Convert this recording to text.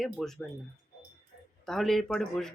বসবেন না। তাহলে এরপরে বসবেন।